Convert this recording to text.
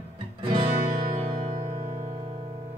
(no speech)